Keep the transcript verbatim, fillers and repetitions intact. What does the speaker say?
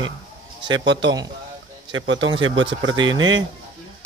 Saya potong, saya potong, saya buat seperti ini.